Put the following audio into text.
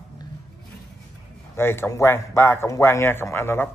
Đây cổng quang, ba cổng quang nha, cổng analog.